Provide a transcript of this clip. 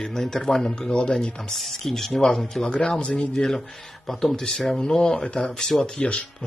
На интервальном голодании там скинешь, неважно, килограмм за неделю, потом ты все равно это все отъешь. Потому